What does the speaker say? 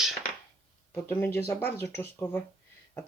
Potem będzie za bardzo czosnkowe. A